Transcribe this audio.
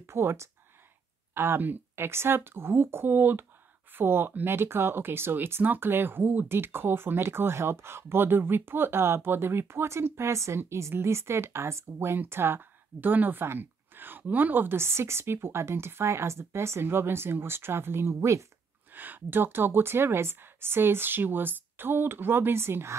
Report, except who called for medical. Okay, so it's not clear who did call for medical help, but the reporting person is listed as Wenter Donovan, one of the six people identified as the person Robinson was traveling with. Dr. Gutierrez says she was told Robinson